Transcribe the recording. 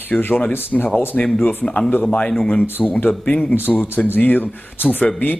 Journalisten herausnehmen dürfen, andere Meinungen zu unterbinden, zu zensieren, zu verbieten.